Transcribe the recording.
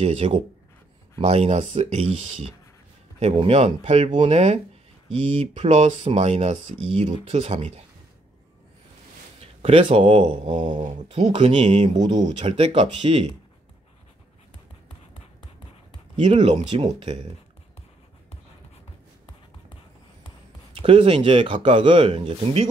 제곱 마이너스 AC 해보면 8분의 2 플러스 마이너스 2 루트 3이 돼. 그래서 두 근이 모두 절대값이 1을 넘지 못해. 그래서 이제 각각을 이제 등비급.